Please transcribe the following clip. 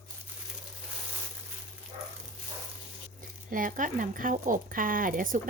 แล้วก็นำเข้าอบค่ะ เดี๋ยวสุก